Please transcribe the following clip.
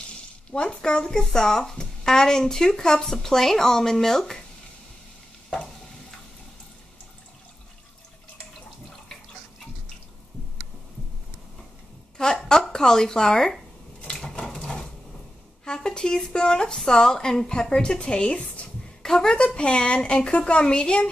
Once garlic is soft, add in 2 cups of plain almond milk, cut up cauliflower, half a teaspoon of salt and pepper to taste. Cover the pan and cook on medium